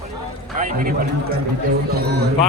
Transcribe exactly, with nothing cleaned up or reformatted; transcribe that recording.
આજુબાજુ ક્યાં જગ્યા હોય તો.